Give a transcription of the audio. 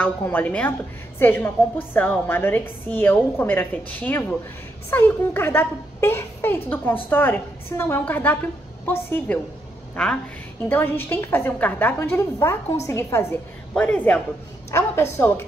Com o alimento, seja uma compulsão, uma anorexia ou um comer afetivo, sair com um cardápio perfeito do consultório, se não é um cardápio possível, tá? Então a gente tem que fazer um cardápio onde ele vai conseguir fazer. Por exemplo, é uma pessoa que